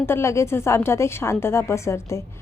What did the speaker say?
तर लगेचच आमच्यात एक शांतता पसरते.